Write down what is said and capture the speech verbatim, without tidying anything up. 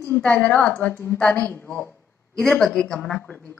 ತಿಂತಾ ಇದ್ದಾರೋ ಅಥವಾ ತಿಂತಾನೆ ಇಲ್ವೋ ಇದ್ರ ಬಗ್ಗೆ ಗಮನ ಕೊಡಬೇಕು.